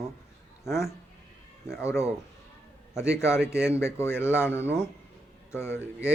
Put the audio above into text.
ಅವರು ಅಧಿಕಾರಕ್ಕೆ ಏನು ಬೇಕು ಎಲ್ಲನೂ.